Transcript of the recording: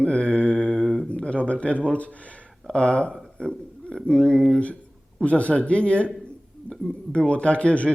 Robert Edwards, a uzasadnienie było takie, że